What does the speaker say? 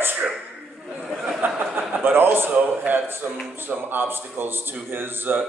But also had some obstacles to his